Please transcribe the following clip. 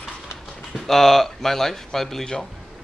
My Life by Billy Joel.